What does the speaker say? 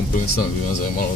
Průmyslovém by mě zajímalo.